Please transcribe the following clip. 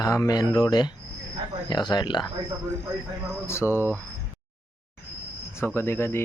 हा main road आहे या साईडला. सो कधी कधी.